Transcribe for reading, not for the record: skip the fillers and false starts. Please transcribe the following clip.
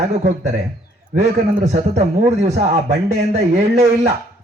ಜಾಗಕ್ಕೆ ಹೋಗ್ತಾರೆ. ವಿವೇಕಾನಂದರು ಸತತ 3 ದಿವಸ ಆ ಬಂಡೆಯಿಂದ ಏಳಲೇ ಇಲ್ಲ.